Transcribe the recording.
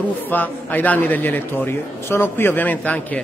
Truffa ai danni degli elettori. Sono qui ovviamente anche.